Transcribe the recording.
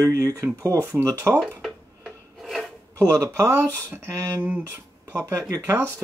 You can pour from the top, pull it apart and pop out your casting.